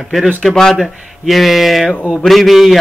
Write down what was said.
फिर उसके बाद ये उभरी हुई।